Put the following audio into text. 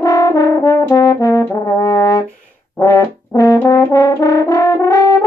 (no speech)